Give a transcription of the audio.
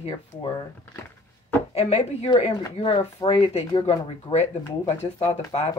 Here for, and maybe you're afraid that you're going to regret the move. I just saw the Five